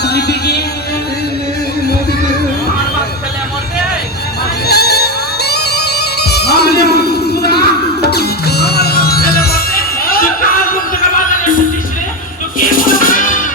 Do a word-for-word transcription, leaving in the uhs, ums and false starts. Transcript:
লিপি গিয়ে আমার বাপ ছেলে মরবে। আরে খুদা, আমার বাপ ছেলে মরবে। তুই কার মুখ থেকে বাজারে এসেছিস রে? তুই কি মনে করেছিস?